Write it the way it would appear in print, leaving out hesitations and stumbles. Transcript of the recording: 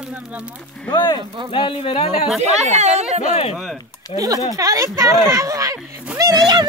No, la liberal es así. Mire, ya.